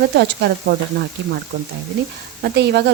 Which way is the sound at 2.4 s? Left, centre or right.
Right.